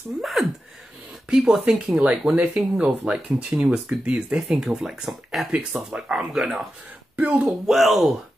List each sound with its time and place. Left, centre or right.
0.2 s speech: centre
7.2 s a sound: centre
7.4 s speech: centre